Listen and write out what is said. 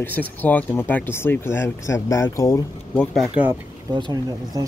Like 6 o'clock, then went back to sleep because I have a bad cold. Woke back up. Brother told me that was done.